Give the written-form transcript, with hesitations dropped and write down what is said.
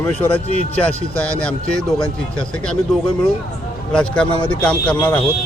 परमेश्वराची इच्छा अशीच आहे आणि आमची दोघांची इच्छा अशी आहे की आम्ही दोघं मिळून राजकारणामध्ये काम करणार आहोत.